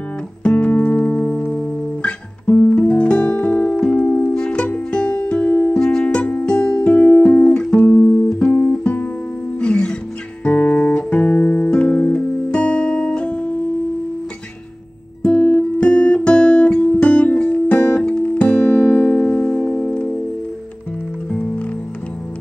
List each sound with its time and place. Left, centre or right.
0.4 s music: centre
6.8 s music: left
15.2 s guitar: centre
21.3 s music: centre